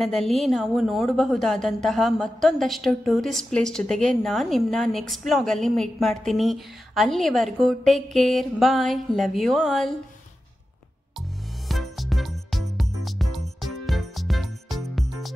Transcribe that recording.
ದಲ್ಲಿ ನಾವು ನೋಡಬಹುದಾದಂತಹ ಮತ್ತೊಂದಷ್ಟು tourist place ಜೊತೆಗೆ ನಾನು ನಿಮ್ಮನ್ನ ನೆಕ್ಸ್ಟ್ ವ್ಲಾಗಲ್ಲಿ ಮೀಟ್ ಮಾಡ್ತೀನಿ. ಅಲ್ಲಿವರೆಗೂ take care, bye, love you all.